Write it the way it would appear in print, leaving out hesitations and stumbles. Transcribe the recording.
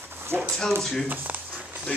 What tells you